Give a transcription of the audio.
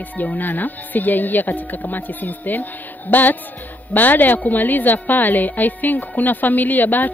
Sijaonana, sijaingia katika kamati since then, but baada ya kumaliza pale, I think kuna familia.